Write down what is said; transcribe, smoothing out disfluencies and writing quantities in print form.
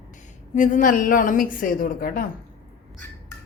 ഇനി ഇത് നല്ലോണം മിക്സ് ചെയ്ത് കൊടുക്കാം കേട്ടോ.